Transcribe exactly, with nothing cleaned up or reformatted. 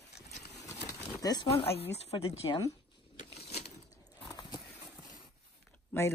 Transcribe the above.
This one I used for the gym. My